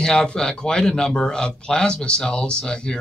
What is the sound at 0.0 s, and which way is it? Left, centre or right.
Speech, centre.